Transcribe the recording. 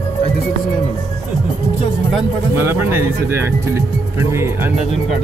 काय दिसतच नाही मला. पुढच्या झाडांपर्यंत. मला पण नाही दिसत आहे ॲक्च्युली, पण मी अंदाजून काढ.